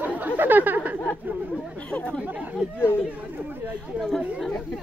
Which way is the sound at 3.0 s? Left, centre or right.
Right.